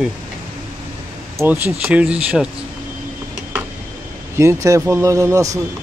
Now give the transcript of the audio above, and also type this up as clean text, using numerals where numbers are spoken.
Onun için çevirici şart. Yeni telefonlarda nasıl?